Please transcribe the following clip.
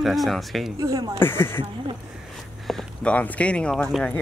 I said on skating. You hit my head. But on skating, I'll land right here.